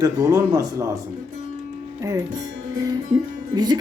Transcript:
Dolu olması lazım. Evet. Müzik.